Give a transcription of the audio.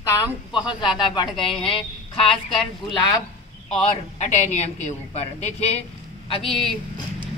काम बहुत ज़्यादा बढ़ गए हैं, खासकर गुलाब और अडेनियम के ऊपर। देखिए अभी।